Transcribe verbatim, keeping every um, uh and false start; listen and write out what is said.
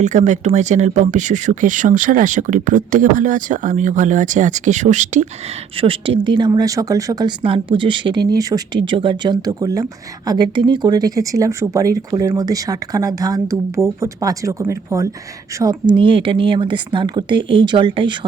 Welcome back to my channel পম্পেশ্বর সুখের সংসার। আশা করি প্রত্যেকে ভালো আছো, আমিও ভালো আছি। আজকে ষষ্ঠী, ষষ্ঠীর দিন আমরা সকাল সকাল স্নান পুজো সেরে নিয়ে ষষ্ঠীর জোগাড় যন্ত্র করলাম। আগের দিনই করে রেখেছিলাম সুপারির খোলের মধ্যে ষাটখানা ধান, দুব্ব, পাঁচ রকমের ফল সব নিয়ে, এটা নিয়ে আমাদের স্নান করতে এই জলটাই।